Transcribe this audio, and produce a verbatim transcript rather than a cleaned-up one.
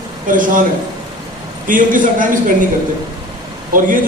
परेशान है कि ये उनके साथ टाइम स्पेंड नहीं करते। और ये।